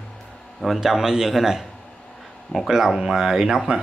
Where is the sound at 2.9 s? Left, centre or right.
Centre.